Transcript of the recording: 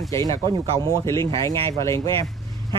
Anh chị nào có nhu cầu mua thì liên hệ ngay và liền với em.